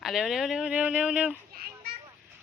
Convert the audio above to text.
อ่ะเร็วเร็วเร็วเร็วเร็วเร็ว